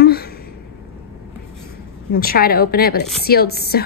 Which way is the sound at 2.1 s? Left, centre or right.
Left.